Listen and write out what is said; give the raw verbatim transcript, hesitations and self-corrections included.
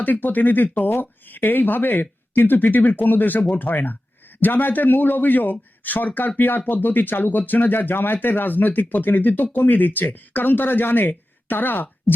প্রতিনিধিত্ব এইভাবে কিন্তু পৃথিবীর কোনো দেশে ভোট হয় না। জামায়াতের মূল অভিযোগ, সরকার পিআর পদ্ধতি চালু করছে না, যা জামায়াতের রাজনৈতিক প্রতিনিধিত্ব কমিয়ে দিচ্ছে। কারণ তারা জানে তারা।